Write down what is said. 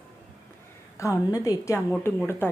കണ്ണ് തെറ്റി അങ്ങോട്ടും ഇങ്ങോട്ടും.